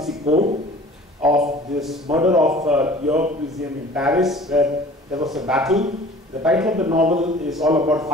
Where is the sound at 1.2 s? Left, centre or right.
Centre.